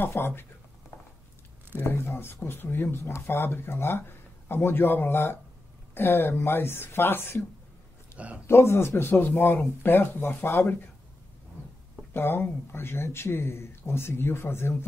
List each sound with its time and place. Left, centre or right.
0.0 s speech: left
1.8 s speech: left
8.2 s speech: centre
8.5 s speech: left
12.1 s speech: left